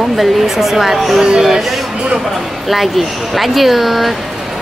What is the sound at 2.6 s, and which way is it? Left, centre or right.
Speech, centre.